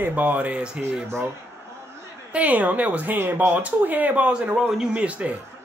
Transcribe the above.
Bald ass head, bro. Damn, that was handball. 2 handballs in a row and you missed that.